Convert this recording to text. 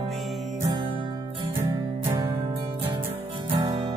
Be.